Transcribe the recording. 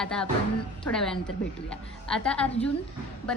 आता आपण थोड्या वेळानंतर भेटूया. आता अर्जुन.